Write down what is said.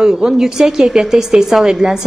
Uyğun yüksək keyfiyyətdə istehsal edilən.